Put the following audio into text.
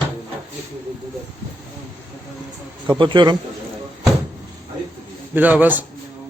Kapatıyorum. Bir daha bas.